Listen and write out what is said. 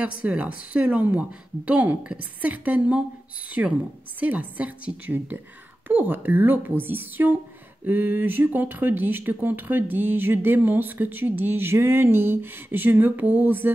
Cela, selon moi. Donc, certainement, sûrement. C'est la certitude. Pour l'opposition, je contredis, je te contredis, je démontre ce que tu dis, je nie, je me pose.